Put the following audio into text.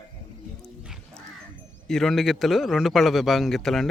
ఈ రెండు గిత్తలు రెండు పళ్ళ విభాగం గిత్తలండి.